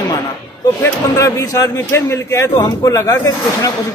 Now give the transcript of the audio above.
माना। तो फिर 15-20 आदमी फिर मिल के आए, तो हमको लगा कि कुछ ना कुछ।